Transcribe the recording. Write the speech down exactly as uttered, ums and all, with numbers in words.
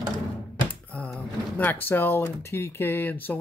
uh, Maxell and T D K and Sony.